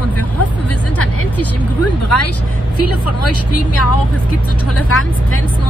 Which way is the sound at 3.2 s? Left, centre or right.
Left.